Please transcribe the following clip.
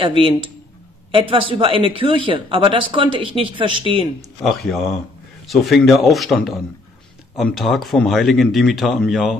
Erwähnt. Etwas über eine Kirche, aber das konnte ich nicht verstehen. Ach ja, so fing der Aufstand an. Am Tag vom heiligen Dimitar im Jahr